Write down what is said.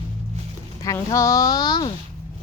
ถังทอง